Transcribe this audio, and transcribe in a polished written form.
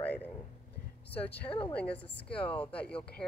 Writing. So channeling is a skill that you'll carry.